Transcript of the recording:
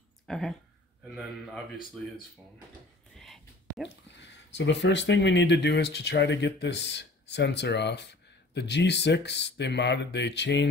Okay. And then obviously his phone. Yep. So the first thing we need to do is to try to get this sensor off. The G6, they changed.